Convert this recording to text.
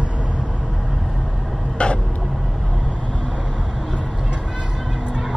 (no speech)